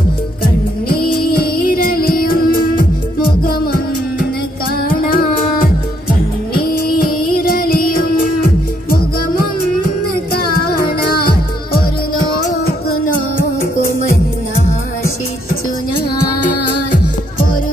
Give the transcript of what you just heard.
കണ്ണീരലിയും മുഖമൊന്ന് കാണാൻ, കണ്ണീരലിയും മുഖമൊന്ന് കാണാൻ, ഒരു നോക്ക് നോക്കുമെന്നാശിച്ചു ഞാൻ. ഒരു.